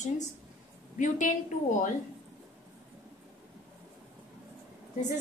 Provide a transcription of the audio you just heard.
Butane 2-ol. This is